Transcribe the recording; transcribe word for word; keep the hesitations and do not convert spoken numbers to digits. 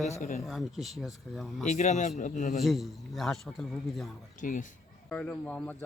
কাজ করেন? আমি কৃষি কাজ করি। আমার এই গ্রামে আপ- আপনার বাড়ি? জি জি, এই হাসপাতাল ভুগি দিয়ে আমার বাড়ি। ঠিক আছে। হলো মোহাম্মদ।